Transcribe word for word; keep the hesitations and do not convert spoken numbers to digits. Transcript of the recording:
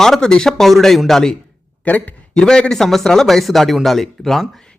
భారతదేశ పౌరుడై ఉండాలి, కరెక్ట్. ఇరవై ఒకటి సంవత్సరాల వయస్సు దాటి ఉండాలి, రాంగ్.